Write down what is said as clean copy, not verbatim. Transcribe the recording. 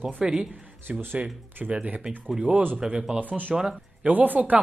Conferir, se você tiver de repente curioso para ver como ela funciona. Eu vou focar